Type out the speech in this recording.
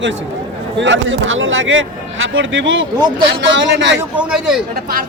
তুই যদি ভালো লাগে খাপড় দিব, আর না হলে নাই। কও নাই রে।